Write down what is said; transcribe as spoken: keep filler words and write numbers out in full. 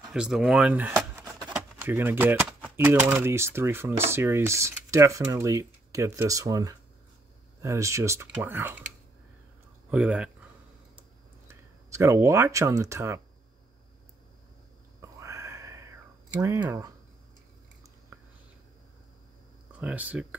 Is the one. If you're gonna get either one of these three from the series, definitely get this one. That is just wow. Look at that. It's got a watch on the top. Wow. Classic.